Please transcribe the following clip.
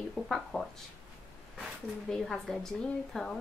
O pacote. Ele veio rasgadinho, então.